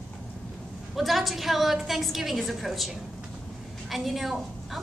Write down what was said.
Well, Dr. Kellogg, Thanksgiving is approaching. And you know, I'm